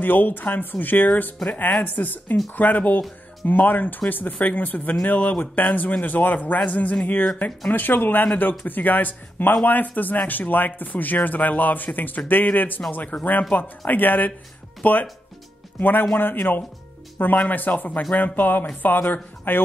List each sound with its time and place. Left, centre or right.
0.0 s speech: left